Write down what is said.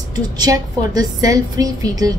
To check for the cell-free fetal